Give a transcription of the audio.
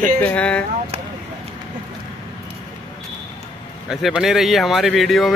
सकते हैं। ऐसे बने रहिए हमारे वीडियो में।